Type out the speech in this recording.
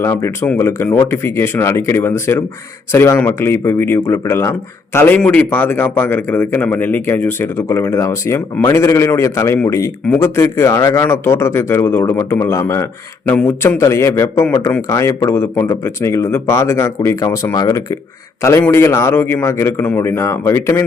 அப்டேட்ஸும் உங்களுக்கு நோட்டிஃபிகேஷன் அடிக்கடி வந்து சேரும். சரி வாங்க மக்களை, இப்போ வீடியோக்குள்ள போயிடலாம். தலைமுடி பாதுகாப்பாக இருக்கிறதுக்கு நம்ம நெல்லிக்காய் ஜூஸ் எடுத்துக்கொள்ள வேண்டியது அவசியம். மனிதர்களினுடைய தலைமுடி முகத்திற்கு அழகான தோற்றத்தை தருவதோடு மட்டுமல்லாமல் நம் உச்சம் தலையை வெப்பம் மற்றும் காயப்படுவது போன்ற பிரச்சனைகள் வந்து பாதுகாக்கக்கூடிய கவசமாக இருக்கு. தலைமுடிகள் ஆரோக்கியமாக இருக்கணும் அப்படின்னா விட்டமின்